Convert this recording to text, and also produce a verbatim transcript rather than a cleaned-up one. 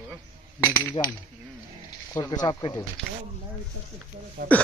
नदी जाना। खुर के साफ कर दे।